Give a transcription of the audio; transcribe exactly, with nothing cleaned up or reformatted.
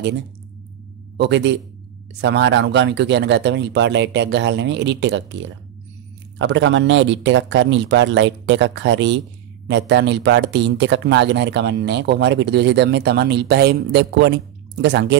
ගෙන. ඕකෙදි සමහර අනුගාමිකයෝ කියන ගත්තම නිල් පාට ලයිට් එකක් ගහලා නෙමෙයි එඩිට් එකක් කියලා. අපිට කමක් නෑ එඩිට් එකක් හරි නිල් පාට ලයිට් එකක් හරි නැත්තම් නිල් පාට තීන්ත එකක් නාගෙන හරි කමක් නෑ. කොහොම හරි පිටු ද්වේෂය දැම්මේ තමන් නිල් පැහැයෙන් දැක්කුවනේ. ඒක සංකේත.